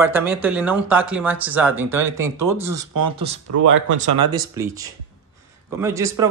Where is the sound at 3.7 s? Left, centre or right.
Right.